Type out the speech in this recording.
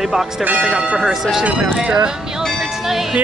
They boxed everything up for her so she didn't have to. I have a meal for tonight.